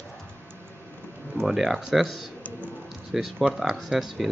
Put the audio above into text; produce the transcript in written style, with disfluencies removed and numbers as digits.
Mode akses, switchport akses.